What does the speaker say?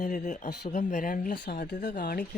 ഇത് അസുഖം വരാനുള്ള സാധ്യത കാണിക്കും.